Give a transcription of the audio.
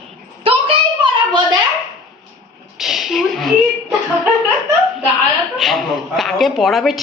তোকেই পড়াবো দেখ। তুই কি দাঁড়া তো। কাকে পড়াবে?